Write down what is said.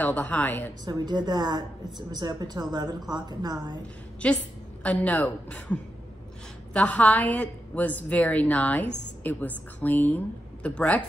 The Hyatt. So we did that. It was open till 11 o'clock at night. Just a note. The Hyatt was very nice. It was clean. The breakfast.